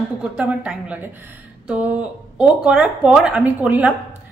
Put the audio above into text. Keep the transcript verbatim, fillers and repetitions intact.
Shampoo করতে আমার time লাগে। তো ও করার পর আমি করলাম।